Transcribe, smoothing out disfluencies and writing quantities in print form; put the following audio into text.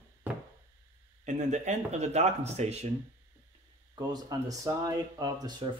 And then the end of the docking station goes on the side of the Surface.